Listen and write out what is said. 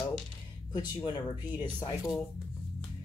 Puts you in a repeated cycle.